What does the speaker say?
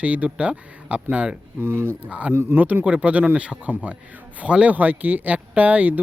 সেই ইঁদুরটা আপনার নতুন করে প্রজননে সক্ষম হয়। ফলে হয় কি, একটা ইঁদুর।